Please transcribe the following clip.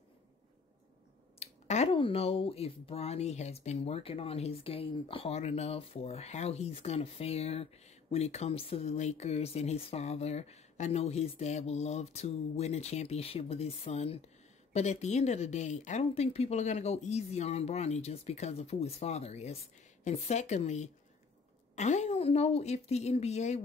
I don't know if Bronny has been working on his game hard enough or how he's going to fare when it comes to the Lakers and his father. I know his dad will love to win a championship with his son. But at the end of the day, I don't think people are going to go easy on Bronny just because of who his father is. And secondly, I don't know if the NBA